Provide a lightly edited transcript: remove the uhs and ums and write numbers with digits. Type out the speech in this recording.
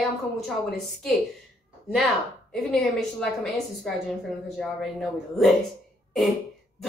I'm coming with y'all with a skit. Now, if you're new here, make sure to like, comment, and subscribe to Jennifer, because you already know we the latest in the